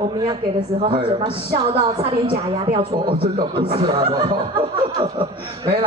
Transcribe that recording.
我们要给的时候，他嘴巴笑到差点假牙掉出来。哦，真的不是啊，没。